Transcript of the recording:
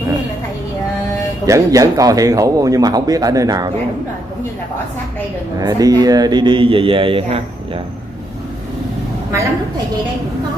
Cũng như là thầy vẫn còn hiện hữu nhưng mà không biết ở nơi nào, đúng không? Đúng rồi, cũng như là bỏ xác đây rồi đi đi về về ha. Dạ. Mà lắm lúc thầy về đây cũng có.